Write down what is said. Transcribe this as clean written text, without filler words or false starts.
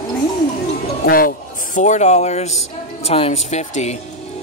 Well, $4 times 50.